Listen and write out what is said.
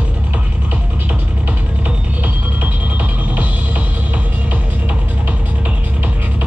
(no speech)